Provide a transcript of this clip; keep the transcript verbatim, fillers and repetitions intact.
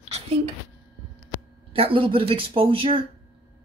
I think that little bit of exposure.